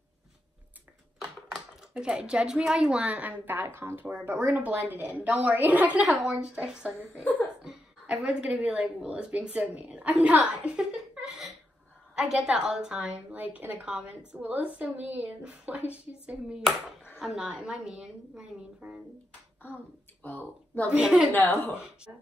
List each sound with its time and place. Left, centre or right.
1.8 s a woman's voice: centre; by 3.6 s right
3.6 s a woman's voice: right; by 6.9 s centre
7.6 s a sound: centre
8.5 s a woman's voice: right
11.2 s a sound: centre
12.2 s a woman's voice: centre
20.2 s speech: left